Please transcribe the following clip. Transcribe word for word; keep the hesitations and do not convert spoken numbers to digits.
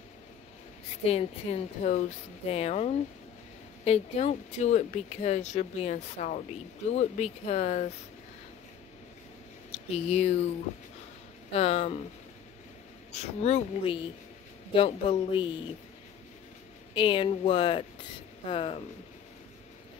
Stand ten toes down. And don't do it because you're being salty. Do it because you, um, truly don't believe in what, um,